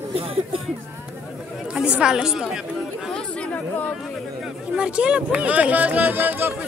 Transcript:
Να τις βάλω στο. Η Μαρκέλα πού είναι η τελευταία;